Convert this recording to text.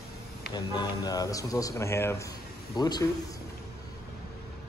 And then this one's also gonna have Bluetooth.